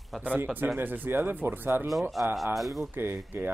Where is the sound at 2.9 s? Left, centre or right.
Right.